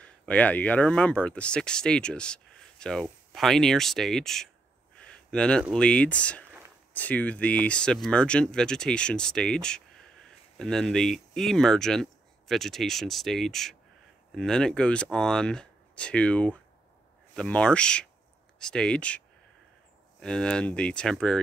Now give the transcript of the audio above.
But yeah, you got to remember the six stages. So pioneer stage, then it leads to the submergent vegetation stage, and then the emergent vegetation stage, and then it goes on to the marsh stage, and then the temporary